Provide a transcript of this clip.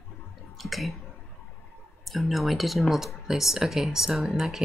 Okay. Oh no, I did in multiple places. Okay, so in that case,